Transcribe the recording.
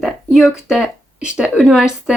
YÖK'te, işte üniversite.